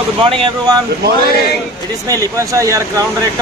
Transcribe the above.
Good morning, everyone. Good morning. It is me, Lipan Shah here, ground director.